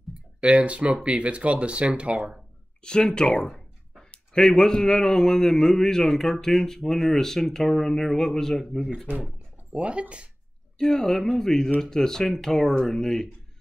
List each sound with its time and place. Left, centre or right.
0.4 s speech: right
2.8 s speech: centre
3.5 s a sound: centre
4.7 s speech: centre
9.8 s speech: right
10.8 s speech: centre